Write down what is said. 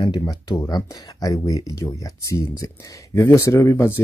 Yandi matora ari we yo yatsinze. Ivyo vyose rero bimaze.